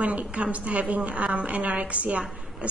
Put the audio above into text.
When it comes to having anorexia.